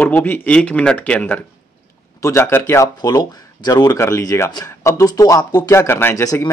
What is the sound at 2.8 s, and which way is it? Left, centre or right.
Speech, left.